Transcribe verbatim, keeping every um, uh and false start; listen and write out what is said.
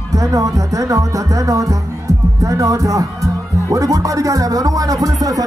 Ten out of ten out of ten out of ten out of. What the good body girl, I don't want to put yourself.